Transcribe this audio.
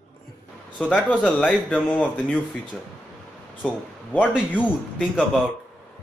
So that was a live demo of the new feature. So what do you think about?